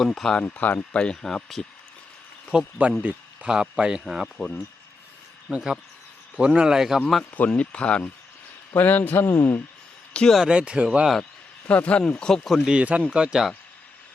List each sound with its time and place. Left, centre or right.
0.0 s speech: centre
0.4 s speech: left; by 1.6 s centre
2.5 s a man's voice: centre
4.0 s speech: centre
5.5 s a man's voice: centre
7.3 s a man's voice: left
10.1 s a sound: centre
10.4 s a man's voice: centre
11.0 s speech: centre
11.7 s speech: centre
12.6 s a man's voice: centre